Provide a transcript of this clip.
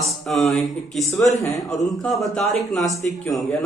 एक ईश्वर हैं और उनका अवतार एक नास्तिक क्यों हो गया?